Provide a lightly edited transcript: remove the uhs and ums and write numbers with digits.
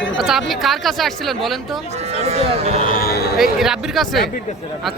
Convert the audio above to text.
আচ্ছা, আপনি কার কাছে আসছিলেন বলেন তো? এই রাব্বির কাছে? আচ্ছা।